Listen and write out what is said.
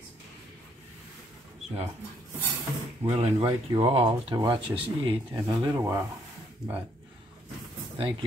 So we'll invite you all to watch us eat in a little while. But thank you.